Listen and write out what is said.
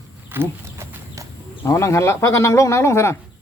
เอานั่งหันละพากันนั่งลงนั่งลงซะนะ